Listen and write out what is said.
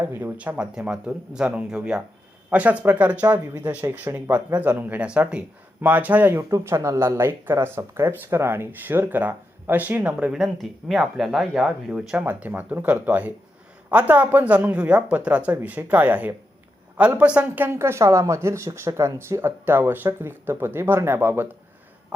व्हिडिओच्या माध्यमातून जाणून घेऊया. अशाच प्रकारच्या विविध शैक्षणिक बातम्या जाणून घेण्यासाठी माझ्या या यूट्यूब चॅनलला लाईक करा, सबस्क्राईब करा आणि शेअर करा, अशी नम्र विनंती मी आपल्याला या व्हिडिओच्या माध्यमातून करतो आहे. आता आपण जाणून घेऊया पत्राचा विषय काय आहे. अल्पसंख्याक शाळांमधील शिक्षकांची अत्यावश्यक रिक्त पदे भरण्याबाबत.